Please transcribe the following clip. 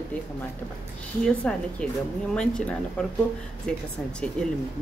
Da ya kamata ba. Shi yasa nake ga muhimmanci na farko zai kasance ilimi.